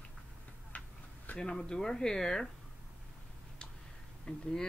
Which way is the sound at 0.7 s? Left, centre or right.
Left.